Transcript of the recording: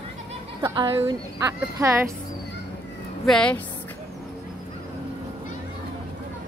The own at the purse risk.